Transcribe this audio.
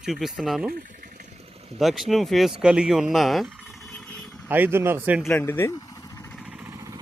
చూపిస్తున్నాను. దక్షిణం ఫేస్ కలిగి ఉన్న 5.5 సెంట్లు అండి ఇది.